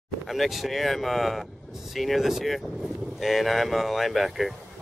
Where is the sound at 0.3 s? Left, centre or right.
Centre.